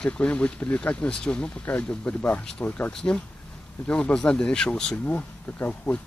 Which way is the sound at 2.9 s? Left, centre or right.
Centre.